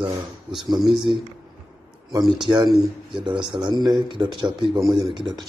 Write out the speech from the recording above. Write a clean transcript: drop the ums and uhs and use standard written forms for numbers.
Za usimamizi wa mitihani ya darasa la 4, kidato cha pili pamoja na kidato.